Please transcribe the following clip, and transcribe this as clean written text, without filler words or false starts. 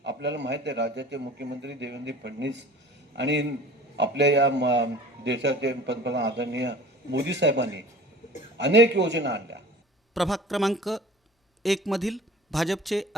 आपल्याला माहीत आहे, राज्याचे मुख्यमंत्री देवेंद्र फडणवीस आणि आपल्या या देशाचे पंतप्रधान आदरणीय मोदी साहेबांनी अनेक योजना आणल्या. प्रभाग क्रमांक 1मधील भाजपचे.